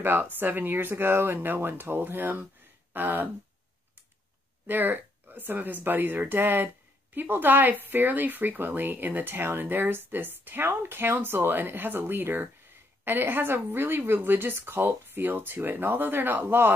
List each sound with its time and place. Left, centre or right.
0.0 s speech: right
2.9 s a sound: right
4.6 s speech: right